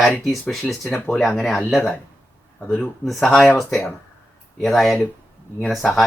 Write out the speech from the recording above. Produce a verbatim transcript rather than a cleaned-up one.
Charity സ്പെഷ്യലിസ്റ്റിനെ പോലെ അങ്ങനെ അല്ല താനും. അതൊരു നിസ്സഹായാവസ്ഥയാണ്. ഏതായാലും ഇങ്ങനെ സഹായ.